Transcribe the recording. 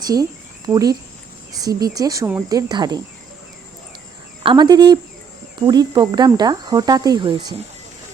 পুরীর সি বিচে সমুদ্রের ধারে। আমাদের এই পুরীর প্রোগ্রামটা হঠাৎই হয়েছে।